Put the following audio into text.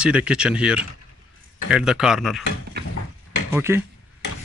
See the kitchen here at the corner. Okay.